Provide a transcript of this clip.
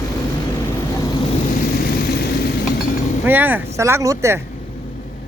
ไม่ยังอะสลักหลุดเด้